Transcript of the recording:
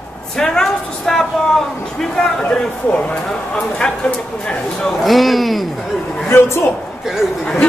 10 rounds to stop Szpilka, I did it in 4, man. I'm cutting it in half. So Real talk. You cut everything in.